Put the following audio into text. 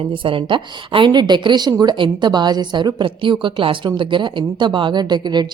చేశారంట. And decoration కూడా ఎంత బాగా చేశారు. ప్రతి ఒక్క క్లాస్ రూమ్ దగ్గర ఎంత బాగా డెకరేట్.